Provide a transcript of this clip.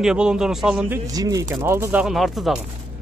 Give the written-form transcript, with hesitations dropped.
Баллондорун салдым дейт, зимний экен, алды дагы, арты дагы.